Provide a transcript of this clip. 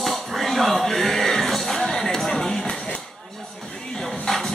Prenup, yeah. That you need to have. When she leave your